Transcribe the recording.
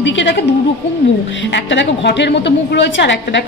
দুদিকে দেখো দুরকম মুখ, একটা দেখো ঘটের মতো মুখ রয়েছে আর একটা দেখো।